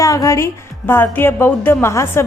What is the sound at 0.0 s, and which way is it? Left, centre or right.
A woman's voice, left.